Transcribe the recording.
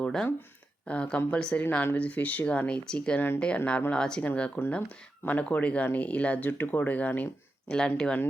కూడా compulsory non veg fish కానీ, chicken అంటే నార్మల్ ఆ చికెన్ కాకుండా మన కోడి కానీ, ఇలా జుట్టు కోడి కానీ ఇలాంటివన్నీ.